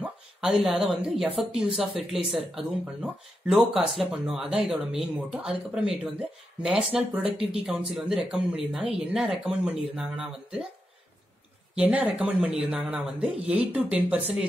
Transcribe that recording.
அது இல்லாத வந்து effective use of fertiliser அதுவும் பண்ணும், லோ காஸ்ட்ல பண்ணும். அதான் இதோட மெயின் மோட்டோ. அதுக்கப்புறமேட்டு வந்து national productivity council வந்து ரெக்கமெண்ட் பண்ணியிருந்தாங்க. என்ன ரெக்கமெண்ட் பண்ணியிருந்தாங்கன்னா வந்து 8 to 10%